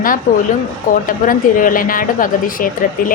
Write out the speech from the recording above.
എന്നാൽ പോലും കോട്ടപ്പുറം തിരുവെള്ളനാട് ഭഗവതി ക്ഷേത്രത്തിലെ.